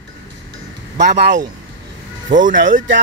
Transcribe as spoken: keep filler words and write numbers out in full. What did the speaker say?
Bà bầu, phụ nữ.